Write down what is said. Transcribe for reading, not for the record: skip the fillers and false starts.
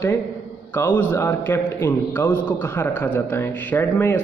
है, cows are kept in, cows को कहाँ रखा जाता है, शेड में या